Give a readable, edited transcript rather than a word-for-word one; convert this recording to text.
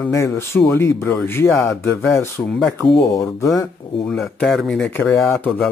Nel suo libro Jihad vs McWorld, un termine creato dal